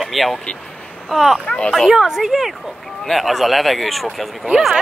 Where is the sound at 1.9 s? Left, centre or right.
Centre.